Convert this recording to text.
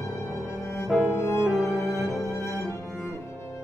(no speech)